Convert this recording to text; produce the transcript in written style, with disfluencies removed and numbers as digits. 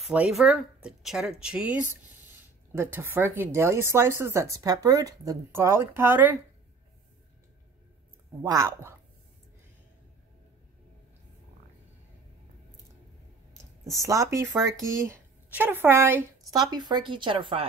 Flavor, the cheddar cheese, the Tofurky deli slices that's peppered, the garlic powder. Wow. The Sloppy Furkey Cheddar Fry. Sloppy Furkey Cheddar Fry.